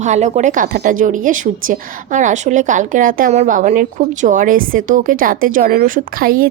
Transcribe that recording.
ভালো করে কাঁথাটা জড়িয়ে শুচ্ছে। আর আসলে কালকে রাতে আমার বাবানের খুব জ্বর এসছে, তো ওকে রাতে জ্বরের ওষুধ খাইয়ে।